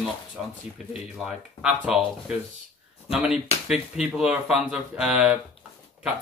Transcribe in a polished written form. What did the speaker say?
Much on CPD, like at all, because not many big people are fans of Captain.